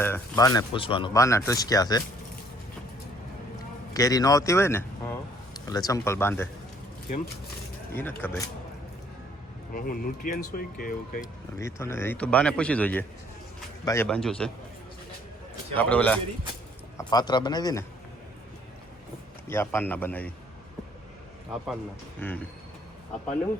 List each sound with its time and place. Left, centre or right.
0.0 s speech: centre
3.9 s speech: centre
7.9 s speech: centre
9.7 s speech: left
11.5 s speech: centre
15.7 s speech: centre
19.5 s speech: centre
22.2 s speech: centre